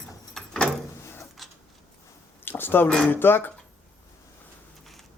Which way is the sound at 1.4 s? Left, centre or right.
Centre.